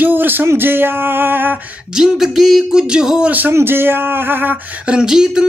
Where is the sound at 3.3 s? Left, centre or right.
Right.